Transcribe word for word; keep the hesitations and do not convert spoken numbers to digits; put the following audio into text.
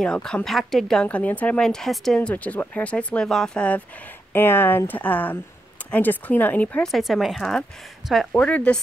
You know, compacted gunk on the inside of my intestines, which is what parasites live off of, and, um, and just clean out any parasites I might have. So I ordered this.